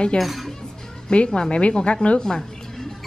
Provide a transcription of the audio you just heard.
Thấy chưa? Biết mà, mẹ biết con khát nước mà.